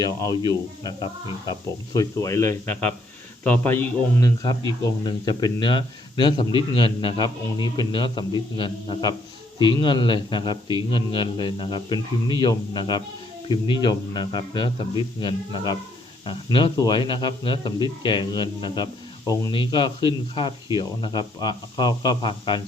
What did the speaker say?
ยวเอาอยู่นะครับนี่ครับผมสวยๆเลยนะครับ ต่อไปอีกองค์หนึ่งครับ อีกองค์หนึ่งจะเป็นเนื้อสำริดเงินนะครับ องค์นี้เป็นเนื้อสำริดเงินนะครับ สีเงินเลยนะครับ สีเงินเงินเลยนะครับ เป็นพิมพ์นิยมนะครับ พิมพ์นิยมนะครับ เนื้อสำริดเงินนะครับ เนื้อสวยนะครับ เนื้อสำริดแก่เงินนะครับ องค์นี้ก็ขึ้นคาบเขียวนะครับก็ผ่านการ